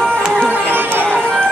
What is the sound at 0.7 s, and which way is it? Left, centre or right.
Music, right.